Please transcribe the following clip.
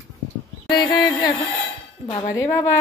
এখানে এখন বাবা রে বাবা।